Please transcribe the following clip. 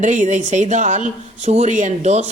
இதை செய்தால் சூரியன் தோஷ.